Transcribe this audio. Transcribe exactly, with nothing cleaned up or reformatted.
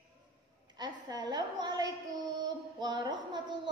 Assalamualaikum warahmatullahi.